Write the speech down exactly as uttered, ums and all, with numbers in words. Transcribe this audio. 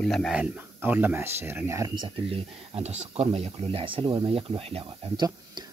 ولا مع الماء أو ولا مع الشاي. راني عارف مساكن اللي عنده السكر ما ياكلوا لا عسل ولا ما ياكلوا حلاوة، فهمتوا؟